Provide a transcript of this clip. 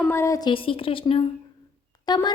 અમારા જય શ્રી કૃષ્ણ. તમારા.